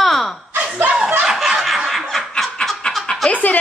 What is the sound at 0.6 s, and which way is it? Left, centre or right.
Snicker, right.